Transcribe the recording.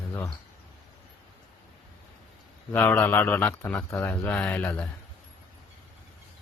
જો જાવડા લાડવા નાખતા નાખતા જાય, જો આયલા જાય.